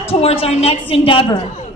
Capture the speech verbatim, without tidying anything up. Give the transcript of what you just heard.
Towards our next endeavor.